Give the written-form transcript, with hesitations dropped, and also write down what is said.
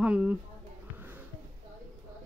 हम।